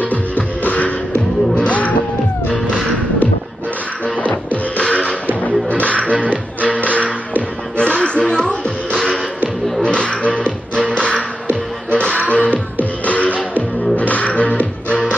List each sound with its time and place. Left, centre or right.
0.0 s music: left
4.8 s beatboxing: left
6.1 s music: right
7.7 s music: left
9.8 s music: left
11.9 s music: left
12.3 s music: left